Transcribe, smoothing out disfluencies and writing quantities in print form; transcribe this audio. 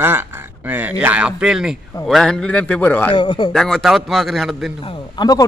මේ අප්‍රේල්නේ. ඔයා හැන්ඩලි දැන් පෙබරවාරි. දැන් ඔය තවත් මොකක් හරි හඬක් දෙන්න. ඔව්. අඹ.